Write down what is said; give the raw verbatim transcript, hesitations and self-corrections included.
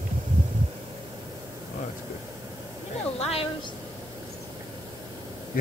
Oh, that's good. You little liars.